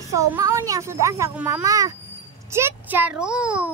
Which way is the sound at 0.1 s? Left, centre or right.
Centre.